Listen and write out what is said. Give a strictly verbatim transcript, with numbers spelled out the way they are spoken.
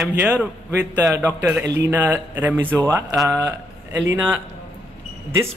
I'm here with uh, Doctor Elena Remizova. Uh, Elena, this